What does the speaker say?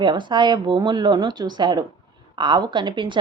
వ్యవసాయ భూముల్లోనూ చూశాడు. ఆవు కనిపించ.